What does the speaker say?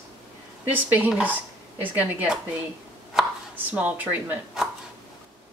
This bean is going to get the small treatment.